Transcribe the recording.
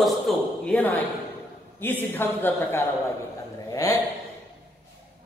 ವಸ್ತು ಏನಾಗಿದೆ ಈ ಸಿದ್ಧಾಂತದ ಪ್ರಕಾರವಾಗಿ ಅಂದ್ರೆ.